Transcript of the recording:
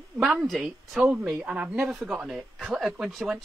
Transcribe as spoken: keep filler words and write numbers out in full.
Mandy told me, and I've never forgotten it, when she went.